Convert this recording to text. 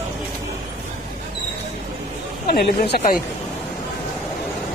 Ano, libreng sakay.